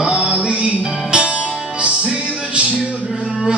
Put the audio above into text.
Molly, see the children.